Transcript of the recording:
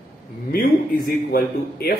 Mu is equal to F.